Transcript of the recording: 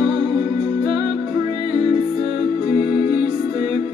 The Prince of Peace there.